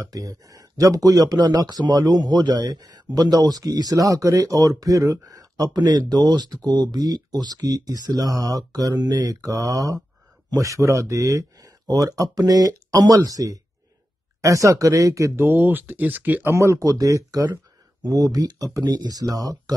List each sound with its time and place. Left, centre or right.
0.0 s speech: right
15.3 s speech: right
16.4 s speech: right